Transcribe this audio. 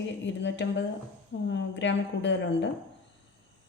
250 ഗ്രാമിൽ കൂടുതലുണ്ട്.